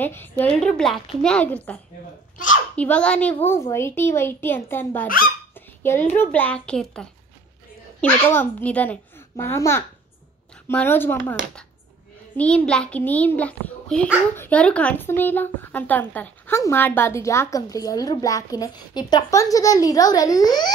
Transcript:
ಎಲ್ಲರೂ ಬ್ಲ್ಯಾಕಿನೇ ಆಗಿರ್ತಾರೆ. ಇವಾಗ ನೀವು ವೈಟಿ ವೈಟಿ ಅಂತ ಅನ್ಬಾರ್ದು, ಎಲ್ಲರೂ ಬ್ಲ್ಯಾಕ್ ಇರ್ತಾರೆ. ಇವಾಗ ಒಬ್ಬನಿದ್ದಾನೆ ಮಾಮ, ಮನೋಜ್ ಮಾಮ ಅಂತ, ನೀನು ಬ್ಲ್ಯಾಕಿ ನೀನು ಬ್ಲ್ಯಾಕ್, ಅಯ್ಯೋ ಯಾರು ಕಾಣಿಸ್ತಾನೇ ಇಲ್ಲ ಅಂತ ಅಂತಾರೆ. ಹಂಗೆ ಮಾಡಬಾರ್ದು, ಯಾಕಂದರೆ ಎಲ್ಲರೂ ಬ್ಲ್ಯಾಕಿನೇ. ಈ ಪ್ರಪಂಚದಲ್ಲಿರೋರೆಲ್ಲ.